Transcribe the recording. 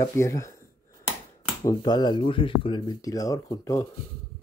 La pieza con todas las luces y con el ventilador, con todo.